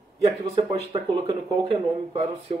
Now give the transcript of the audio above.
E aqui você pode estar colocando qualquer nome para o seu